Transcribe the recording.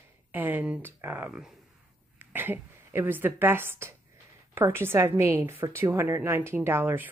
And it was the best purchase I've made for $219.